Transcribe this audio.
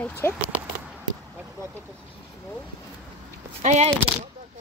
A ja idem.